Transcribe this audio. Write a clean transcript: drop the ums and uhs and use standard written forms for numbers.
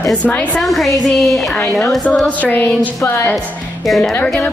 This might sound crazy, I know it's a little strange, but you're never gonna